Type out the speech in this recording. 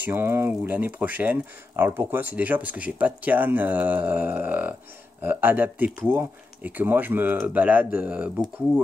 Ou l'année prochaine. Alors pourquoi? C'est déjà parce que j'ai pas de canne adaptée pour, et que moi je me balade beaucoup.